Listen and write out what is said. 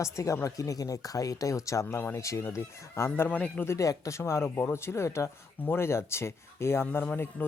কাছ থেকে আমরা কিনে কিনে খাই। এটাই হচ্ছে আন্দারমানিক সেই নদী। আন্দারমানিক নদীটা একটা সময় আরও বড় ছিল, এটা মরে যাচ্ছে। এই আন্দারমানিক নদী।